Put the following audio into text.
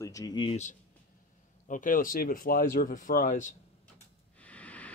GEs. Okay, let's see if it flies or if it fries.